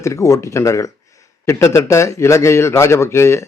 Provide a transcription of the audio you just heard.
ஓட்டிச் சென்றார்கள். கிட்டத்தட்ட இலங்கையில் ராஜபக்சே.